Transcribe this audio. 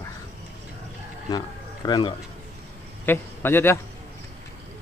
Nah, keren kok. Oke, lanjut ya.